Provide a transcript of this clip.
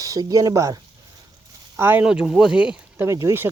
11 ને 12. આ એનો ઝુંબો છે, તમે જોઈ શકો.